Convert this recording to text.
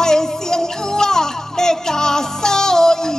的身躯啊，欲共所。